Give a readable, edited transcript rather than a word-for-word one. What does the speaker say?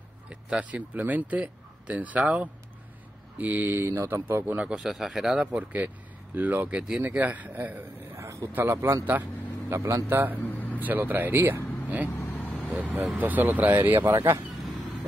Está simplemente tensado y no tampoco una cosa exagerada, porque lo que tiene que ajustar la planta se lo traería, ¿eh? Esto se lo traería para acá.